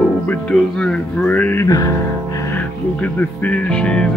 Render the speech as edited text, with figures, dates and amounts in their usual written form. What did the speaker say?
Hope it doesn't rain. Look at the fishies.